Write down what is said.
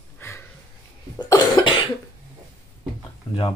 जहाँ।